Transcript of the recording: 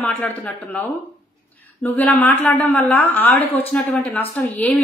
మాట్లాడుతున్నట్టున్నావు. నువ్వు ఇలా మాట్లాడడం వల్ల ఆవిడకు వచ్చినటువంటి నష్టం ఏమీ.